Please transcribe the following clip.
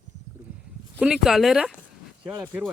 कुणी चालले रे? शेळ्या फिरवा.